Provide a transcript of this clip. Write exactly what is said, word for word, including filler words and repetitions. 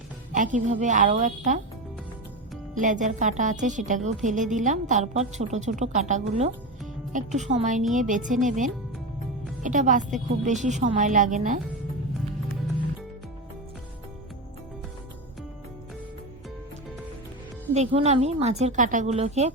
একইভাবে আরও একটা লেজার কাটা আছে, সেটাকেও ফেলে দিলাম। তারপর ছোট ছোট কাটাগুলো একটু সময় নিয়ে বেছে নেবেন, এটা বাছতে খুব বেশি সময় লাগে না। দেখুন, আমি মাছের কাঁটাগুলোকে